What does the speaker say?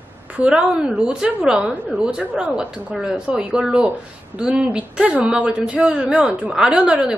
Brown, rose brown? Rose brown 같은 컬러여서 이걸로 눈 밑에 점막을 좀 채워주면 좀 아련아련해.